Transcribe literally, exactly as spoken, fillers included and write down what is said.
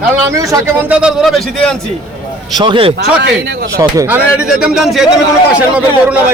কারণ আমিও শখে পঞ্চাশ হাজার জোড়া বেশি দিয়ে আনছি। শখে? শখে। শখে। আমি এটি যেতাম জানছি, এতে কোনো কষের মাপের গরু না ভাই।